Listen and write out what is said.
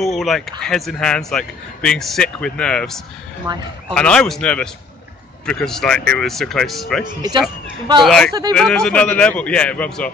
All like heads in hands, like being sick with nerves. And I was nervous because like it was a close race and It just, well, but like, then also they rub off on there's another you. level. Yeah, it rubs off.